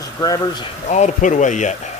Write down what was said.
Grabbers, all to put away yet.